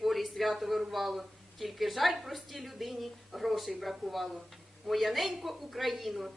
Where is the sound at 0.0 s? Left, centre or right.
Centre.